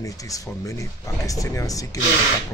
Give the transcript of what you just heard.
For many Pakistanians seeking better.